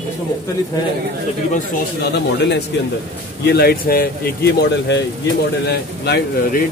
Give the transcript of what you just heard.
इसमें मुख्तलिफ हैं, तकरीबन 100 से ज़्यादा मॉडल हैं इसके अंदर। ये लाइट्स हैं, एक ये मॉडल है, ये मॉडल है, लाइट रेट।